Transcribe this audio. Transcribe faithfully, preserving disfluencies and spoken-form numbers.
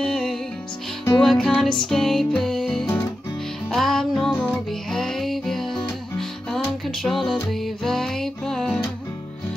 Oh, I can't escape it. Abnormal behavior, uncontrollably vapor.